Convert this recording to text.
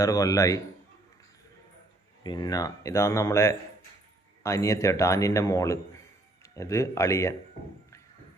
കൊല്ലമായി. പിന്നെ ഇതാണ് നമ്മളെ അനിയത്തേട്ട, അനിയന്റെ മോള്. ഇത് അളിയൻ.